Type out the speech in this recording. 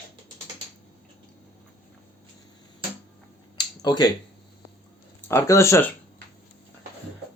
Okey. Arkadaşlar.